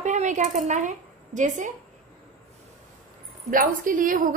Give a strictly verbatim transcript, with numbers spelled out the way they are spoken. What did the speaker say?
पे हमें क्या करना है, जैसे ब्लाउज के लिए होगा।